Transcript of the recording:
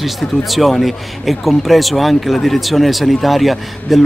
Istituzioni e compreso anche la direzione sanitaria dello